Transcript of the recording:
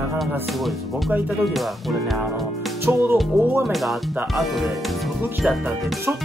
なかなかすごいです。僕が行った時はこれね、ちょうど大雨があった後で、その雨季だったんで、ちょっ